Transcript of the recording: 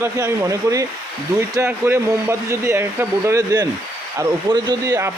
রাখি, আমি মনে করি দুইটা করে মোমবাতি যদি এক একটা বোর্ডারে দেন, আর উপরে যদি।